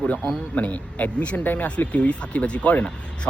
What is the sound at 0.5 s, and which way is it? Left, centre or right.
Speech, left.